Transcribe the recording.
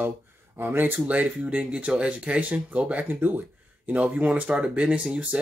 It ain't too late if you didn't get your education. Go back and do it. You know, if you want to start a business and you